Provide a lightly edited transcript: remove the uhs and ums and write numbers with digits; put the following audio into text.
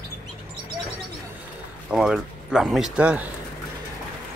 Vamos a ver las mixtas.